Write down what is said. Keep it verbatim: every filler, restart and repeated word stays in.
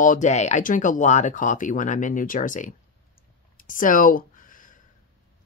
All day. I drink a lot of coffee when I'm in New Jersey. So